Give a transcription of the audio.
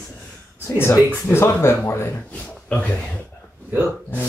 So It's been a big we'll talk about it more later. Okay. Cool.